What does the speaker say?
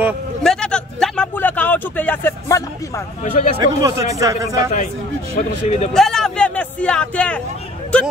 Mete dat m ap boule kawotchou peyi a se mal ap pi mal. E kouman w santi sa fè sa? E lave men siye atè. Tout.